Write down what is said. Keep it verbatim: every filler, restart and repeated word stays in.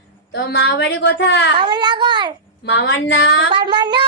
তোমার মা বাড়ি কোথায়? কমলাগড়। মামার নাম? পারমানো।